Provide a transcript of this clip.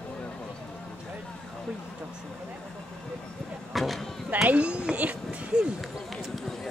Skit också. Nej, ett till!